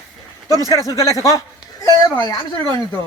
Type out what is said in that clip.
তরমুজ কাটা চুরি করে লাগছে ক। এ ভাই, আমি চুরি করিনি তো।